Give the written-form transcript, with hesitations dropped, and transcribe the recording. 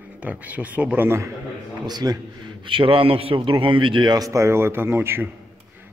Так, все собрано. После вчера оно все в другом виде, я оставил это ночью.